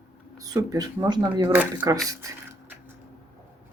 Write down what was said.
Супер, можна в Європі красити.